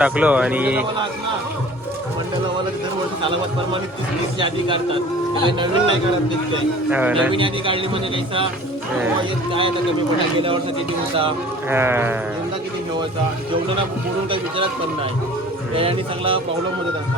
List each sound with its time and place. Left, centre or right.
0.0 s speech: centre
4.4 s a man's voice: centre
6.9 s speech: centre
7.3 s a man's voice: centre
9.5 s a man's voice: centre
11.7 s a man's voice: centre
14.3 s a man's voice: centre
15.7 s a man's voice: centre